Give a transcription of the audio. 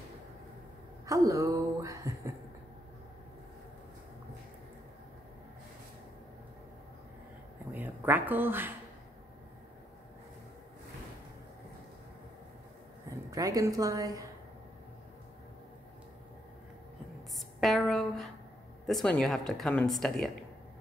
Hello. And we have Grackle and Dragonfly and Sparrow. This one you have to come and study it.